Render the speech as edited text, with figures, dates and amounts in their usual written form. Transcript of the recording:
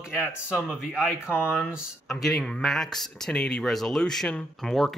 Look at some of the icons. I'm getting max 1080 resolution. I'm working